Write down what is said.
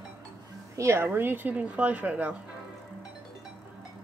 Yeah, we're YouTubing twice right now.